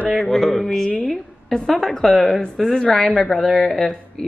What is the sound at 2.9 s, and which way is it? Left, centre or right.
Speech, centre.